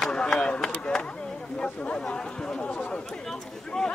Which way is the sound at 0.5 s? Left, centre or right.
Centre.